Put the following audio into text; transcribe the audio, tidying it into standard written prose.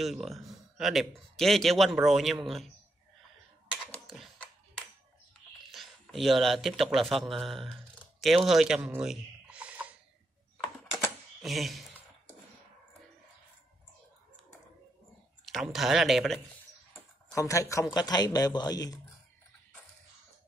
Nó đẹp, chế One Pro nha mọi người. Bây giờ là tiếp tục là phần kéo hơi cho mọi người. Tổng thể là đẹp rồi đấy, không có thấy bể vỡ gì.